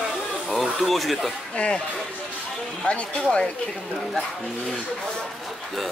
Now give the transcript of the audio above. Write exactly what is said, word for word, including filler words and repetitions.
어우, 뜨거우시겠다. 네. 많이 뜨거워요, 기름물이라. 음. 야.